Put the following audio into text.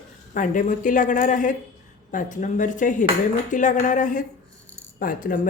पांढरे मोती लागणार आहेत. 5 नंबरचे हिरवे मोती लागणार आहेत. 5 नंबर.